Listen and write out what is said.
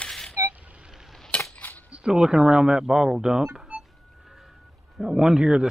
Still looking around that bottle dump. Got one here that